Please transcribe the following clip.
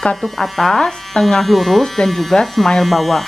Katup atas, tengah lurus, dan juga smile bawah.